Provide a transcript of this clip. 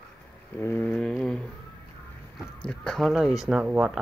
The color is not what